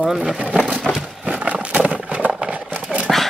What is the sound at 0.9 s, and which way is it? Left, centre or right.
Horse, right.